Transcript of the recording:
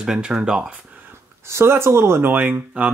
Been turned off. So that's a little annoying.